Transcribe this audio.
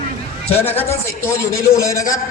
เชิญนะครับทั้ง4ตัวอยู่ในลู่เลยนะครับ